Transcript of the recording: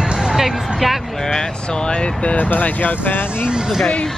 Gave you some gambling. We're outside the Bellagio Fountains. Look at